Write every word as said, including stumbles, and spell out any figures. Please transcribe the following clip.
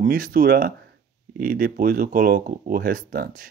Misturar e depois eu coloco o restante.